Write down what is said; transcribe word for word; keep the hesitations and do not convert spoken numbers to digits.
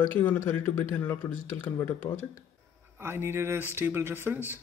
Working on a thirty-two bit analog to digital converter project. I needed a stable reference.